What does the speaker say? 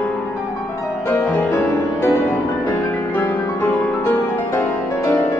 (no speech)